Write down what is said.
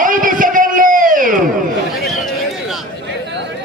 5 సెకండ్లు.